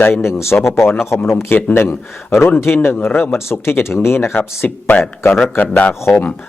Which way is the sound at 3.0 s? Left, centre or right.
Left.